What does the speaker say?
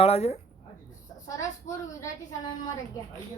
શાળા છે? સરસપુર ગુજરાતી શાળા નંબર 11.